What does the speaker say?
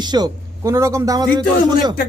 কোনো রকম দামাদামি কোনো সুযোগ? একটা।